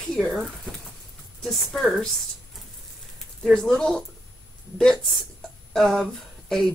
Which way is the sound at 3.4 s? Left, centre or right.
Centre.